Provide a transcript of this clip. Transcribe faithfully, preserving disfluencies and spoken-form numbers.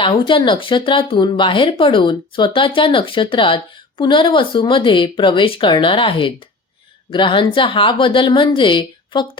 राहूच्या नक्षत्रातून बाहेर पडून स्वतःच्या नक्षत्रात पुनर्वसूमध्ये प्रवेश करणार आहेत. ग्रहांचा हा बदल म्हणजे फक्त.